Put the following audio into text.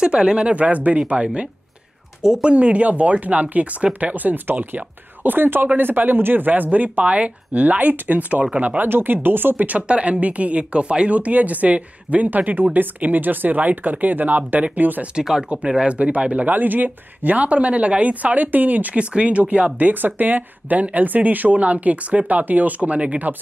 सबसे पहले मैंने रास्पबेरी पाई में open media vault नाम की एक स्क्रिप्ट है उसे इंस्टॉल किया। उसको इंस्टॉल करने से पहले मुझे रास्पबेरी पाई लाइट इंस्टॉल करना पड़ा, जो कि 275 MB की एक फाइल होती है, जिसे Win32 disc imager से राइट करके then आप डायरेक्टली उस SD card को अपने रास्पबेरी पाई पे लगा लीजिए। यहां पर मैंने लगाई 3.5 इंच की स्क्रीन, जो कि आप देख सकते हैं। Then LCD show नाम की एक स्क्रिप्ट आती है, उसको मैंने गिटहब से